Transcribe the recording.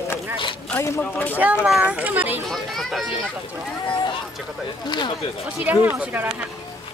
しょうま。お尻らへん、お尻らへん。